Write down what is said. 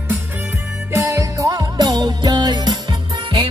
Để có đồ chơi.